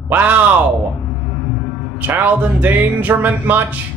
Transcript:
Wow! Child endangerment much?